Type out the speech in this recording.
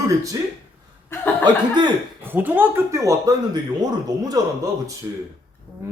그러겠지? 아니, 근데 고등학교 때 왔다 했는데 영어를 너무 잘한다, 그치?